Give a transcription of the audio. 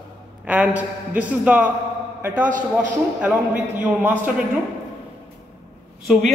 And this is the attached washroom along with your master bedroom. So we